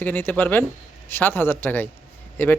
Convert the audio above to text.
থেকে নিতে পারবেন 7000 টাকায়। এই।